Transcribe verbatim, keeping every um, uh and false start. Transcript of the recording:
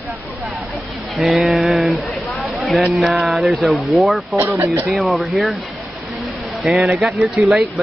And then uh, there's a war photo museum over here. And I got here too late, but